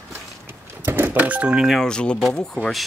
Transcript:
Потому что у меня уже лобовуха вообще.